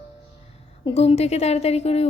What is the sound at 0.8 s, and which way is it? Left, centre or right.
A woman's voice, left.